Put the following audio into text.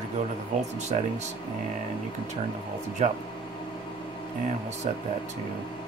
To go to the voltage settings, and you can turn the voltage up. And we'll set that to